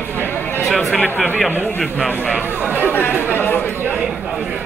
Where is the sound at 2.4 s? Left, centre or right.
Right.